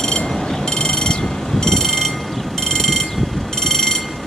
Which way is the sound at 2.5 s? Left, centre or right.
Centre.